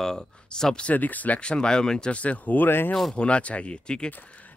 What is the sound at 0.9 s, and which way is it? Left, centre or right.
Speech, left.